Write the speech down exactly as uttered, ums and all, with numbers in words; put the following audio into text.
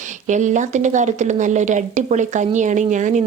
എല്ലാത്തിന്റെ കാര്യത്തിലും നല്ലൊരു അടിപൊളി കഞ്ഞിയാണ് ഞാൻ.